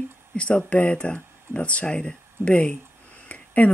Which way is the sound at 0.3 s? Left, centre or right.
Centre.